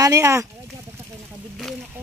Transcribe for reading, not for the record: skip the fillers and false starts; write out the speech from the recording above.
Ani ah.